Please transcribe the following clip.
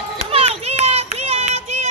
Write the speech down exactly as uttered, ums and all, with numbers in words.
Come on, D L, D L, D L.